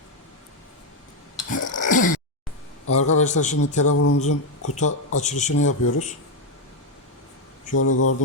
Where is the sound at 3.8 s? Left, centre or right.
Left.